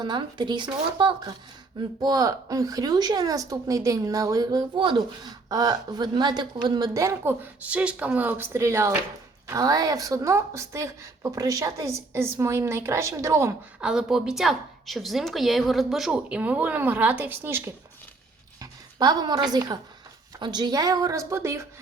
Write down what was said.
Нам тріснула палка. По хрющі наступний день налили воду, а ведмедику ведмеденку шишками обстріляли. Але я все одно встиг попрощатись з моїм найкращим другом, але пообіцяв, що взимку я його розбужу, і ми будемо грати в сніжки. Баба Морозиха. Отже, я його розбудив.